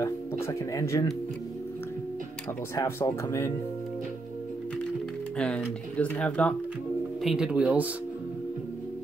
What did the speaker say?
Looks like an engine. How those halves all come in. And he doesn't have not painted wheels.